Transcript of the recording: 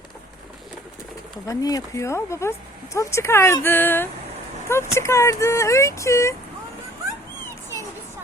Baba ne yapıyor? Baba top çıkardı. Top çıkardı. Öykü.